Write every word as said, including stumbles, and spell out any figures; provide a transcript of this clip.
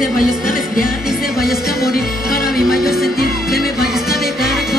Se vaya a resfriar y se vaya a morir, para mi mayor sentir que me vayas a dejar.